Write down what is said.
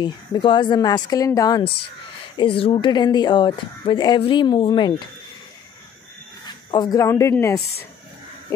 Because the masculine dance is rooted in the earth with every movement of groundedness.